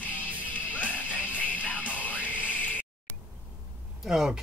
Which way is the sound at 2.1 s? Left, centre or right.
Right.